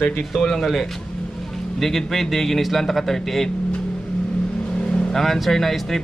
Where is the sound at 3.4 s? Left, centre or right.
Left.